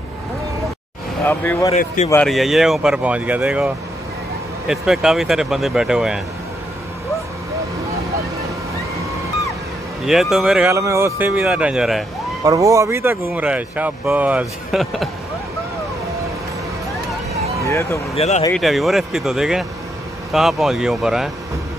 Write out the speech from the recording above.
अब व्यूअर इसकी बारी है, ये ऊपर पहुंच गया। देखो इस पे काफ़ी सारे बंदे बैठे हुए हैं। ये तो मेरे ख्याल में उससे भी ज़्यादा डेंजर है, और वो अभी तक घूम रहा है। शाबाश। ये तो ज़्यादा हाइट है व्यूअर इसकी, तो देखें कहाँ पहुँच गए ऊपर है।